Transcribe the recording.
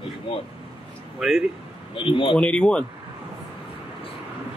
181. 180? 181. 181.